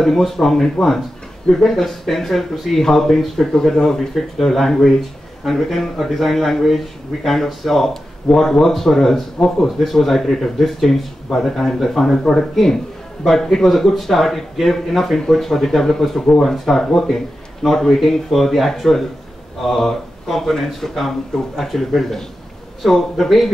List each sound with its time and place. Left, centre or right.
0.0 s a man's voice: centre